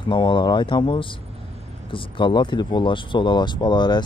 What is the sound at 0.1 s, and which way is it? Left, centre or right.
Speech, centre.